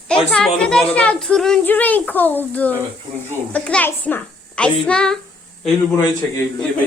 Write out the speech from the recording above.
Evet Aysima Hanım bu arkadaşlar, turuncu renk oldu. Evet, turuncu olmuş. Bakın Aysma. Aysma. Eylül, burayı çek Eylül. Yemeği.